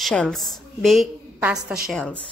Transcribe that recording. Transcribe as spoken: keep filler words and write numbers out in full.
Shells. Baked pasta shells.